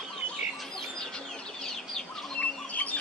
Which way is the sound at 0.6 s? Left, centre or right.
Centre.